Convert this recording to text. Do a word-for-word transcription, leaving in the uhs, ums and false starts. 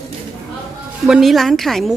วันนี้ร้านขายมุก